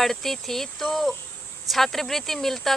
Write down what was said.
पढ़ती थी तो छात्रवृत्ति मिलता।